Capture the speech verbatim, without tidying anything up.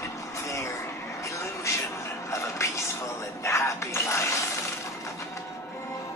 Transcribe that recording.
Their illusion of a peaceful and happy life.